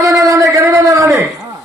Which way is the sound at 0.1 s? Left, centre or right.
Right.